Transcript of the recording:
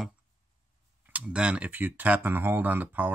Then if you tap and hold on the power